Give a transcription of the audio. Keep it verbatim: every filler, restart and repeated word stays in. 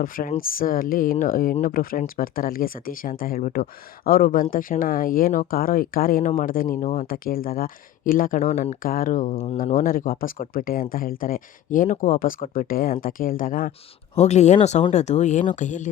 ಫ್ರೆಂಡ್ಸಲ್ಲಿ ಇನ್ನು ಇನ್ನೊಬ್ಬರು ಫ್ರೆಂಡ್ಸ್ ಬರ್ತಾರೆ ಅಲ್ಲಿಗೆ, ಸತೀಶ ಅಂತ ಹೇಳಿಬಿಟ್ಟು. ಅವರು ಬಂದ ತಕ್ಷಣ, ಏನೋ ಕಾರೋ ಕಾರ್ ಏನೋ ಮಾಡಿದೆ ನೀನು ಅಂತ ಕೇಳಿದಾಗ, ಇಲ್ಲ ಕಣೋ, ನನ್ನ ಕಾರು ನನ್ನ ಓನರಿಗೆ ವಾಪಸ್ ಕೊಟ್ಬಿಟ್ಟೆ ಅಂತ ಹೇಳ್ತಾರೆ. ಏನಕ್ಕೂ ವಾಪಸ್ ಕೊಟ್ಬಿಟ್ಟೆ ಅಂತ ಕೇಳಿದಾಗ, ಹೋಗಲಿ, ಏನೋ ಸೌಂಡ್ ಅದು, ಏನೋ ಕೈಯಲ್ಲಿ.